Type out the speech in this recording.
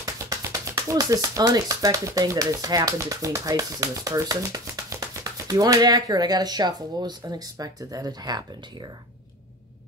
What was this unexpected thing that has happened between Pisces and this person? If you want it accurate, I got to shuffle. What was unexpected that had happened here?